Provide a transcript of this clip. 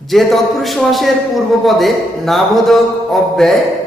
যে তৎপুরুষ সমাসের পূর্বপদে নাবোধক অব্যয়।